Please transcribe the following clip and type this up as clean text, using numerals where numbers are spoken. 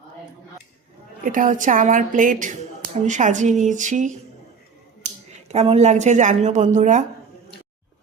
এটা হচ্ছে আমার প্লেট, আমি সাজিয়ে নিয়েছি। কেমন লাগছে জানিও বন্ধুরা।